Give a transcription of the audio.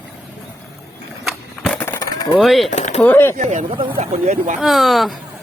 เฮ้ยเฮ้ย เหี้ยมันก็ต้องรู้จักคนเยอะดิวะ เออ